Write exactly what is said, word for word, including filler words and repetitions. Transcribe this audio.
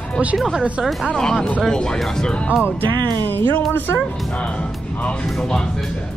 Well, she know how to surf. I don't know how to surf. Why y'all surf? Oh, dang. You don't want to surf? Nah, I don't even know why I said that.